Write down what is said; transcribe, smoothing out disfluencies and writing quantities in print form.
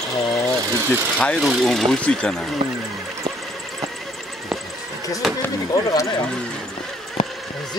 이렇게 가위로 올 수 있잖아. 계속 올라가네요.